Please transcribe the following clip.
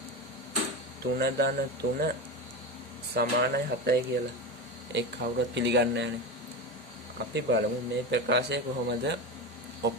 3 ධන 3 සමානයි 7යි කියලා. ඒක කවුරුත් පිළිගන්නේ නෑනේ. අපි බලමු මේ ප්‍රකාශය කොහොමද.